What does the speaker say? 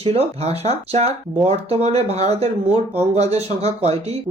ছিল ভাষা। 4, বর্তমানে ভারতের মোট অঙ্গরাজ্যের সংখ্যা কয়টি?